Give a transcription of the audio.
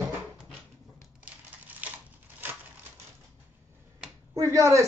We've got a